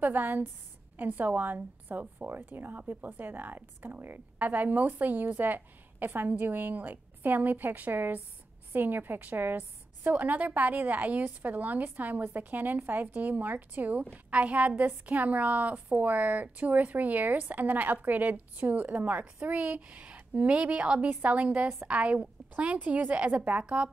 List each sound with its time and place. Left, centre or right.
0.0 s a woman's voice: right